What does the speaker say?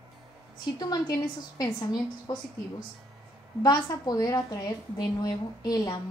Si tú mantienes esos pensamientos positivos, vas a poder atraer de nuevo el amor.